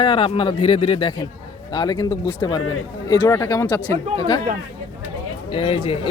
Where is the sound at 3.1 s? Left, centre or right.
Centre.